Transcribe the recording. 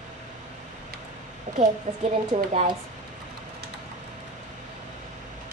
Okay, let's get into it, guys.